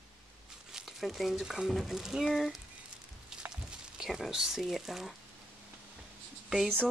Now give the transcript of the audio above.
Different things are coming up in here. Can't really see it though. Basil.